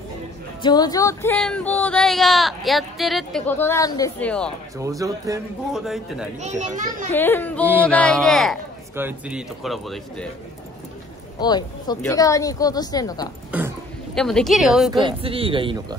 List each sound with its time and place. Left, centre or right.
0.6 s speech: centre
4.7 s a man's voice: centre
6.4 s a child's voice: right
7.1 s a woman's voice: centre
11.3 s a woman's voice: centre
13.5 s speech: centre
14.9 s a man's voice: centre